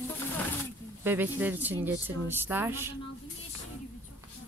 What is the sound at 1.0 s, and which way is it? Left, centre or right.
Speech, centre.